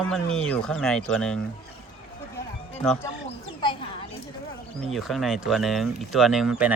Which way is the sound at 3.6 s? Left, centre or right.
Centre.